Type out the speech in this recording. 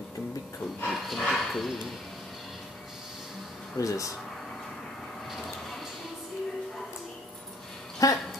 Can be cool, it can be cool. What is this? Huh!